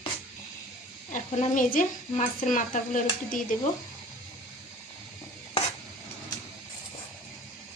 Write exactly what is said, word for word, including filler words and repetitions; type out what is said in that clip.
এখন আমি এই যে মাছের মাথাগুলো একটু দিয়ে দেবো।